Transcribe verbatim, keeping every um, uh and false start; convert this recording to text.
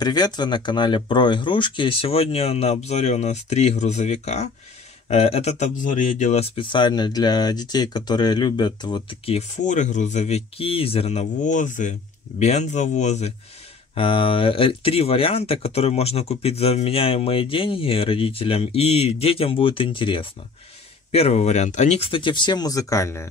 Привет, вы на канале Про Игрушки. Сегодня на обзоре у нас три грузовика. Этот обзор я делаю специально для детей, которые любят вот такие фуры, грузовики, зерновозы, бензовозы. Три варианта, которые можно купить за вменяемые деньги родителям, и детям будет интересно. Первый вариант. Они, кстати, все музыкальные.